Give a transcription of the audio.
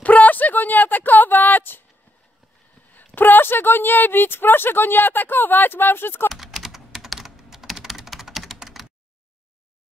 Proszę go nie atakować! Proszę go nie bić! Proszę go nie atakować! Mam wszystko.